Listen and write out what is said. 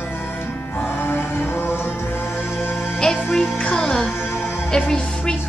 Every colour, every frequency.